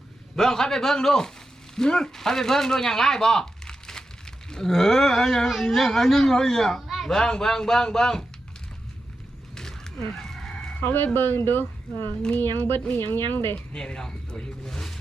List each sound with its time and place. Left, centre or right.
0.3 s speech: centre
6.7 s a sound: centre
7.1 s speech: centre
9.6 s a sound: centre
10.8 s a woman's voice: left
13.7 s speech: centre